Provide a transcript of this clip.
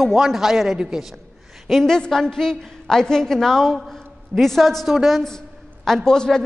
Want higher education. In this country, I think now research students and postgraduate